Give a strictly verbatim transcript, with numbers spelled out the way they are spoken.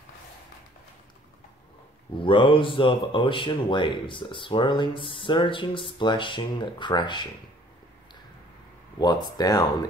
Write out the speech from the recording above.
Rows of ocean waves swirling, surging, splashing, crashing. What's down